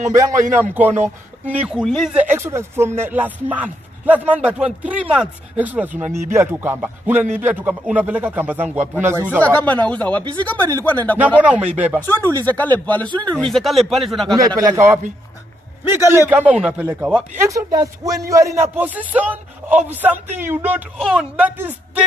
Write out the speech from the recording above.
Ng'ombe yangu haina mkono. Nikuulize Exodus, from last month. Last month but one, 3 months. Exodus, unaniibia tu kamba. Unaniibia tu kamba. Unapeleka kamba zangu wapi? Unaziuza wapi? Sasa kamba nauza wapi? Si kamba nilikuwa naenda Na mbona umeibeba? Sio ndio ulize kale pale. Sio ndio ulize kale pale tunakanga. Unaipeleka wapi? Mimi kale Hii kamba unapeleka wapi? Exodus, when you are in a position of something you don't own, that is.